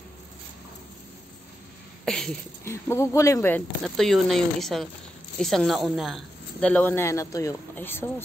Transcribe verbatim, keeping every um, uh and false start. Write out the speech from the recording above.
Magugulay ba yan? Natuyo na yung isang, isang nauna. Dalawa na yan natuyo. Ay, sus.